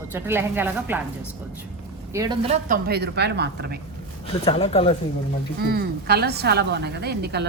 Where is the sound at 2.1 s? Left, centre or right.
Centre; by 3.8 s right.